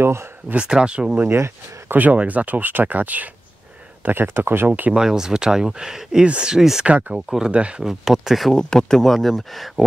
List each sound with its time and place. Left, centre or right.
0.6 s speech: centre
1.9 s speech: right
4.0 s speech: right
4.9 s speech: centre
6.5 s speech: centre
6.9 s speech: right
7.2 s speech: centre
8.5 s speech: centre